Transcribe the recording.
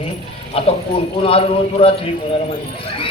आता कोण कोण आलं नव्हतो रात्री कोणाला माहिती.